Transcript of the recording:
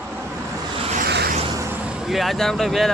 એટલે આજે આપણે વહેલા.